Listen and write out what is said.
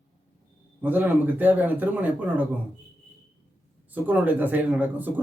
முதல்ல நமக்கு தேவையான திருமணம் எப்போ நடக்கும்? சுக்கிரனுடைய தசையில் நடக்கும்.